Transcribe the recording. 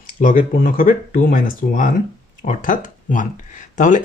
লগের পূর্ণক হবে 2 মাইনাস 1 অর্থাৎ 1। তাহলে।